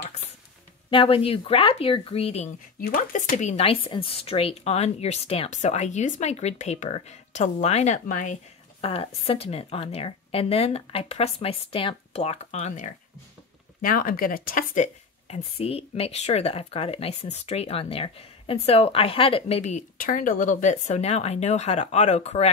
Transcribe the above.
Now, when you grab your greeting, you want this to be nice and straight on your stamp. So I use my grid paper to line up my sentiment on there, and then I press my stamp block on there. Now I'm going to test it and see, make sure that I've got it nice and straight on there. And so I had it maybe turned a little bit, so now I know how to auto-correct.